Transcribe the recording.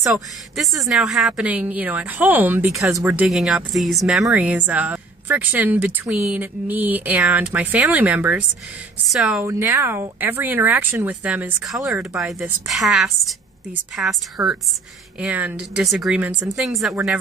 So this is now happening, you know, at home because we're digging up these memories of friction between me and my family members. So now every interaction with them is colored by these past hurts and disagreements and things that were never